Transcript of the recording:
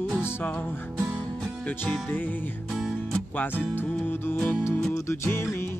O sol, eu te dei quase tudo ou tudo de mim.